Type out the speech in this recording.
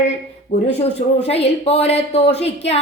ഗുരുശുശ്രൂഷയിൽ പോലെ തോഷിക്ക.